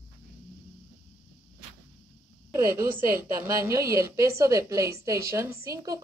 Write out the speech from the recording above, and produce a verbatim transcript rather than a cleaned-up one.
Reduce el tamaño y el peso de PlayStation cinco.